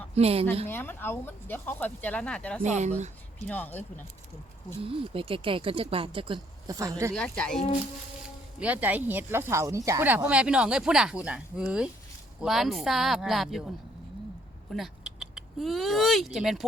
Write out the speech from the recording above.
แม่น นั่นแหม่มันเอามันเดี๋ยวเขาคอยพิจารณาแต่ละซอบเบิ่งพี่น้องเอ้ยคุณน่ะคุณ ไปไกลๆก่อนจักบาทจักก่อนจะฝากเด้อ เหลือใจ เหลือใจเห็ดแล้วเถานี่จ้า พุ่นน่ะพ่อแม่พี่น้องเอ้ยพุ่นน่ะ คุณน่ะเฮ้ย บานซาบลาบอยู่พุ่น พุ่นน่ะเฮ้ยจะแม่น